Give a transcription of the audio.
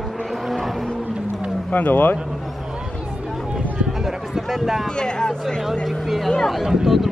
Quando vuoi. Allora, questa bella manifestazione oggi qui all'autodromo.